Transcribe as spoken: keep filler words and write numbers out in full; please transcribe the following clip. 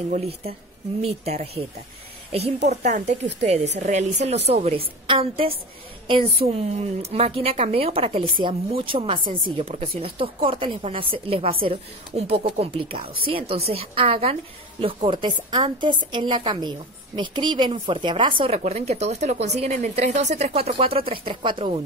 Tengo lista mi tarjeta. Es importante que ustedes realicen los sobres antes en su máquina Cameo para que les sea mucho más sencillo, porque si no estos cortes les van a ser, les va a ser un poco complicado, ¿sí? Entonces hagan los cortes antes en la Cameo. Me escriben, un fuerte abrazo. Recuerden que todo esto lo consiguen en el tres doce, tres cuatro cuatro, tres tres cuatro uno.